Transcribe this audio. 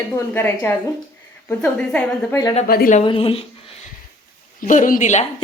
दोन करायचे अजून, पण चौधरी साहेबांचा पहिला डब्बा दिला म्हणून भरून दिला.